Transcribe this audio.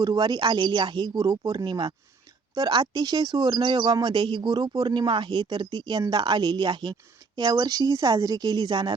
गुरुवारी आलेली आहे गुरुपौर्णिमा. तर अतिशय सुवर्णयोगामध्ये ही गुरुपौर्णिमा आहे तर ती यंदा आलेली आहे. यावर्षी ही साजरी केली जाणार.